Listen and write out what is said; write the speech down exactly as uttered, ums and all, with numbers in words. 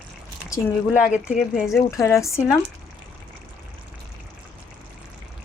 চিংড়িগুলো আগের থেকে ভেজে উঠে রাখছিলাম।